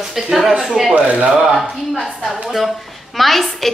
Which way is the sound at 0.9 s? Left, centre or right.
Right.